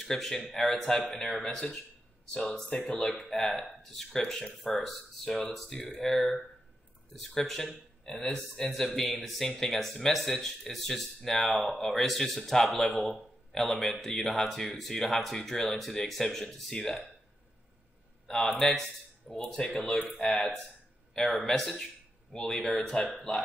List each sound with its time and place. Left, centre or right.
0.0 s speech: centre
2.3 s speech: centre
18.2 s a man's voice: centre